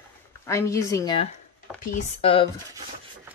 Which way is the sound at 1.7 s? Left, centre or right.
Left.